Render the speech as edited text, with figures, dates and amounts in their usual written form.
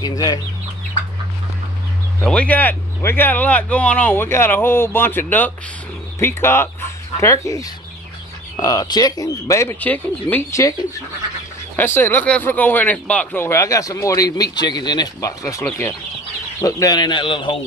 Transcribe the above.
There. So we got a lot going on. We got a whole bunch of ducks, peacocks, turkeys, chickens, baby chickens, meat chickens. Let's see, let's look over in this box over here. I got some more of these meat chickens in this box. Let's look at it. Look down in that little hole.